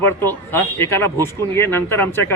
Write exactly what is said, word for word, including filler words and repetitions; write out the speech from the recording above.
ताबडतोब हा एकाला भोसकून घे, नंतर आमच्याकडे.